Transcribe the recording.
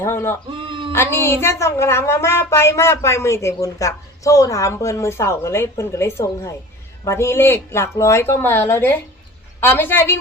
เฮาเนาะ อันนี้แซ่ซองก็ถามว่ามาไปมาไปมื้อใจบุญกะโทรถามเพิ่นมื้อเช้าก็เลยเพิ่นก็เลยส่งให้บัดนี้เลขหลักร้อยก็มาแล้วเด้ ไม่ใช่วิ่ง